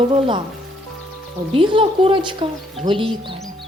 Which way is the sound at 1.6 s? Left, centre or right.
Centre.